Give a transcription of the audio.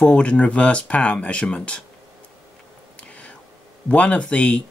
Forward and reverse power measurement. One of the